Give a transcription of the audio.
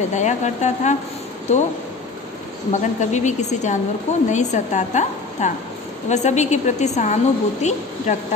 दया करता था, तो मगन कभी भी किसी जानवर को नहीं सताता था। वह सभी के प्रति सहानुभूति रखता।